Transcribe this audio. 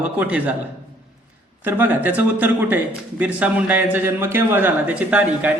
व कोठे झाला? तर बघा, त्याचं उत्तर कुठे आहे? बिरसा मुंडा यांचा जन्म केव्हा झाला, त्याची तारीख आणि